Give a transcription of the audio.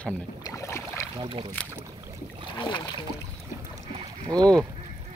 সামনে। জাল বড়। ও।